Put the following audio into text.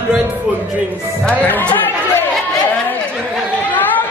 Android phone drinks.